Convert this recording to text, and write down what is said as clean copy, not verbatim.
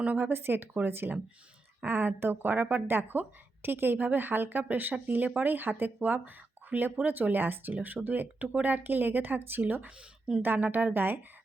কোনোভাবে সেট করেছিলাম। তো করার পর দেখো ঠিক এইভাবে হালকা প্রেশার দিলে পরেই হাতে কোয়া খুলে পুরো চলে আসছিলো, শুধু একটু করে আর কি লেগে থাকছিল দানাটার গায়ে।